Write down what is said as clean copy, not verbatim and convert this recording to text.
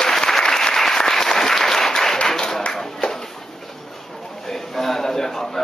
对，那大家好。